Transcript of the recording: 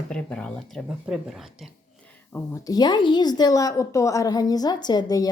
Прибрала, треба прибрати. От. Я їздила, ото організація, де я.